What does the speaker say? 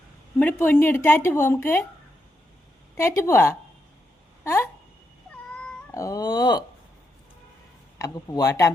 നമ്മുടെ പൊന്നെടുത്ത് ടാറ്റ പോവാ, നമുക്ക് ടാറ്റ പോവാ. ആ ഓ, നമുക്ക് പോവാട്ടാ.